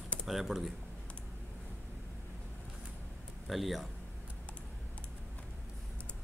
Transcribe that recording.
Vaya por Dios. Está liado.